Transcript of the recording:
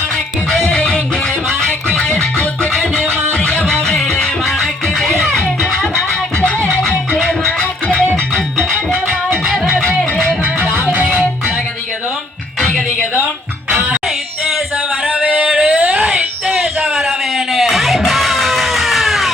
மணக்குது, எங்கே மணக்குது, முத்துக்கண்ணு மாரியவ மேலே மணக்குது. மணக்குது, எங்கே மணக்குது, முத்துக்கண்ணு மாரியவ மேலே மணக்குது. தகதிகதோம் திகதிகதோம் இத்தேச வரவேடு, இத்தேச வரவேணு.